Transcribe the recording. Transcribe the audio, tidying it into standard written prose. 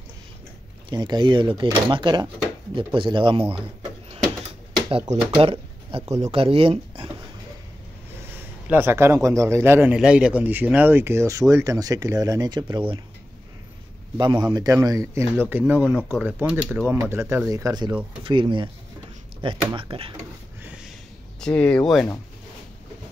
Tiene caído lo que es la máscara. Después se la vamos a colocar bien. La sacaron cuando arreglaron el aire acondicionado y quedó suelta, no sé qué le habrán hecho, pero bueno. Vamos a meternos en lo que no nos corresponde, pero vamos a tratar de dejárselo firme a esta máscara. Sí, bueno.